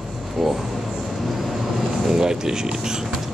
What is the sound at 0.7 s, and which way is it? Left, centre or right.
Vehicle, centre.